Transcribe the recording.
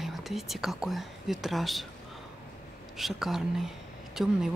Вот видите, какой витраж шикарный, темный.